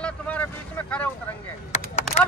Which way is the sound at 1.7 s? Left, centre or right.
Left.